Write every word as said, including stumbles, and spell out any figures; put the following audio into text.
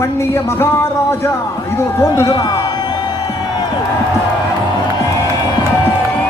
பண்ணிய மகாராஜா இதோ தோன்றுகிறார்.